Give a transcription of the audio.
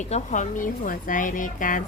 ก็เพราะมีหัวใจในการ